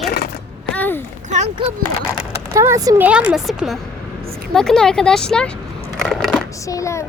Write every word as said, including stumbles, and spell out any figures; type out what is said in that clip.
Kanka bu. Tamam Simge, yapma, sıkma. Bakın arkadaşlar. Şeyler.